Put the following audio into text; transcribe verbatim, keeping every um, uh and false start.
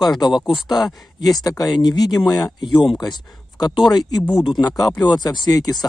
Каждого куста есть такая невидимая емкость, в которой и будут накапливаться все эти.